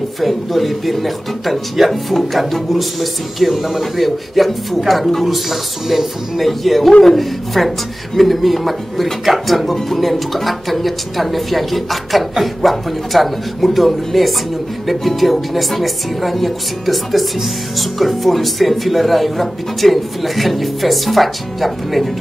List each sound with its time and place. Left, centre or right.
0.2 s speech: centre
6.4 s speech: centre